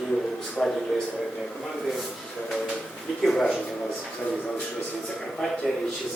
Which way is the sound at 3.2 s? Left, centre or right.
Centre.